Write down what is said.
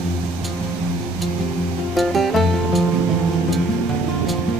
(no speech)